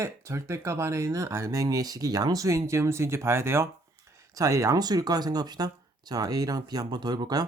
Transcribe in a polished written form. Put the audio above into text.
절대값 안에 있는 알맹이의 식이 양수인지 음수인지 봐야 돼요. 자, 얘 양수일까요? 생각합시다. 자, A랑 B 한번 더 해볼까요?